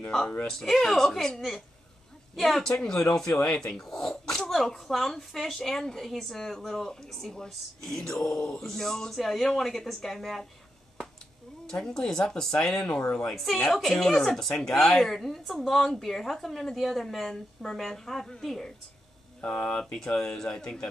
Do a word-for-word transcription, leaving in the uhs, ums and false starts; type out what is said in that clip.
Uh, Rest in ew, okay. Bleh. Yeah. You technically don't feel anything. He's a little clownfish and he's a little seahorse. He knows. He knows, yeah. You don't want to get this guy mad. Technically, is that Poseidon or like Neptune See, okay, he has a or the same guy? Beard, and it's a long beard. How come none of the other men, mermen, have beards? Uh, because I think that.